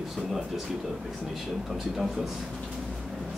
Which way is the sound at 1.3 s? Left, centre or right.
Centre.